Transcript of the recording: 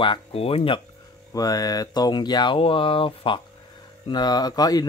Quạt của Nhật về tôn giáo Phật, có in.